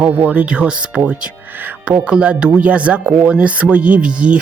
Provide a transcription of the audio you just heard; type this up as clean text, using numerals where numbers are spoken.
Говорить Господь, покладу я закони свої в їх.